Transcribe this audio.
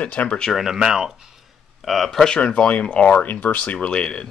Temperature and amount, pressure and volume are inversely related.